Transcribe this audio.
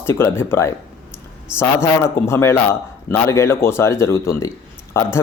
నాస్తికుల అభిప్రాయం. సాధారణ కుంభమేళా 4 ఏళ్లకోసారి జరుగుతుంది. అర్ధ.